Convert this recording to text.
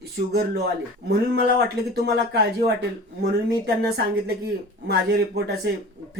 Sugar low आली. म्हणून मला वाटलं की तुम्हाला काळजी वाटेल, म्हणून मी त्यांना सांगितलं की माझे रिपोर्ट असे.